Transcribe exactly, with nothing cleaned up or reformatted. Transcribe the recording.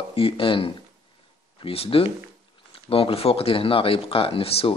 U n plus deux. Donc الفوق ديال هنا غيبقى نفسه.